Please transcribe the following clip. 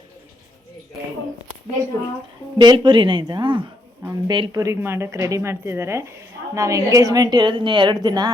ಬೇಲ್ಪುರಿನ ಇದು? ಬೇಲ್ಪುರಿಗೆ ಮಾಡೋಕೆ ರೆಡಿ ಮಾಡ್ತಿದ್ದಾರೆ. ನಾವು ಎಂಗೇಜ್ಮೆಂಟ್ ಇರೋದು ಇನ್ನು 2 ದಿನ.